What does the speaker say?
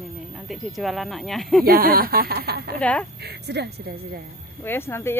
Ini nanti dijual anaknya. Ya. Udah? Sudah. Wes nanti.